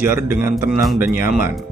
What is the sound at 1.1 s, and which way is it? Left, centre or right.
Speech, left.